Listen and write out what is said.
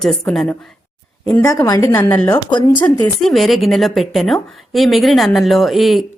చేసుకున్నాను. ఇందాక వండిన అన్నంలో కొంచెం తీసి వేరే గిన్నెలో పెట్టాను. ఈ మిగిలిన అన్నంలో ఈ